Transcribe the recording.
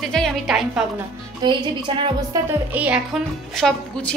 যাই আমি টাইম পাবো না। তো এই যে বিছানার অবস্থা, তো এই এখন সব গুছিয়ে।